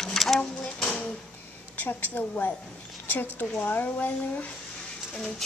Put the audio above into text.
I went and checked the water weather, and we